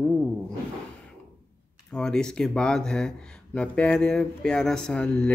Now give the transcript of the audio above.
और इसके बाद है अपना प्यारा प्यारा सा।